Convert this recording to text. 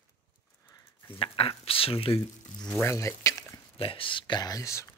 An absolute relic, this, guys.